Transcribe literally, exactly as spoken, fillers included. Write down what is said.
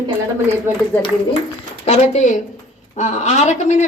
వెళ్ళడం అనేటువంటిది జరిగింది. కాబట్టి ఆ రకమైన.